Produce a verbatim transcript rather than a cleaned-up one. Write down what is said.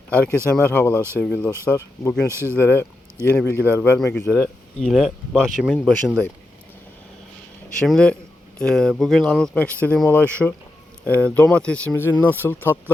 Herkese merhabalar sevgili dostlar. Bugün sizlere yeni bilgiler vermek üzere yine bahçemin başındayım. Şimdi e, bugün anlatmak istediğim olay şu. E, domatesimizi nasıl tatlı